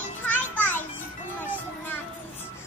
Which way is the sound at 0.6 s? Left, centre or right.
Centre.